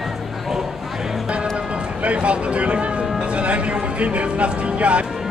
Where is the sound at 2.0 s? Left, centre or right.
Right.